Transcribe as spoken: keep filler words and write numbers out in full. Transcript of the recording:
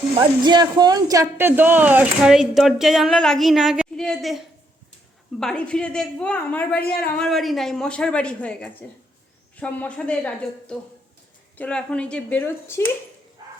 বাজছে এখন চারটে দশ, আর এই দরজা জানলা লাগিয়ে না ফিরে দে বাড়ি ফিরে দেখবো আমার বাড়ি আর আমার বাড়ি নাই, মশার বাড়ি হয়ে গেছে, সব মশাদের রাজত্ব। চলো এখন এই যে বেরোচ্ছি।